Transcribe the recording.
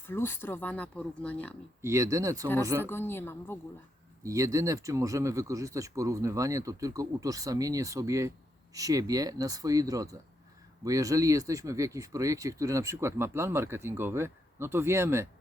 Sflustrowana porównaniami. Teraz tego nie mam w ogóle. Jedyne, w czym możemy wykorzystać porównywanie, to tylko utożsamienie sobie siebie na swojej drodze. Bo jeżeli jesteśmy w jakimś projekcie, który na przykład ma plan marketingowy, no to wiemy,